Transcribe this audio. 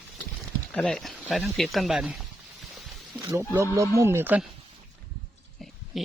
ก็ได้ไปทั้งผิดกันบาดนี้ ลบลบลบมุมนี่ก่อน นี่